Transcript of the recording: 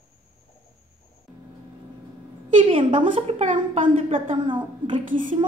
Y bien, vamos a preparar un pan de plátano riquísimo.